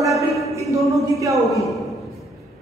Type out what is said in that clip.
Overlapping इन दोनों की क्या होगी?